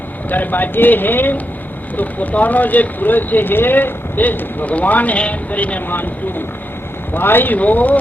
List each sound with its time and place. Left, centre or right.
0.3 s speech: left
7.1 s speech: left